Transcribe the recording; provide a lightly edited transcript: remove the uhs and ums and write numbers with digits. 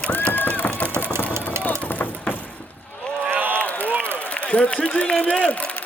자, 추진하면.